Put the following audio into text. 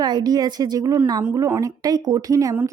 ID আছে যেগুলোর নামগুলো অনেকটাই কঠিন, এমনকি।